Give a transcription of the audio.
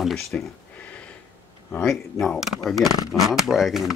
Understand. All right, now, again, I'm not bragging, I'm